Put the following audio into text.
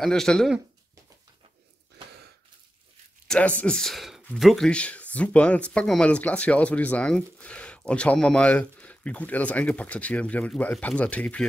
An der Stelle. Das ist wirklich super. Jetzt packen wir mal das Glas hier aus, würde ich sagen. Und schauen wir mal, wie gut er das eingepackt hat hier. Wieder mit überall Panzertape hier.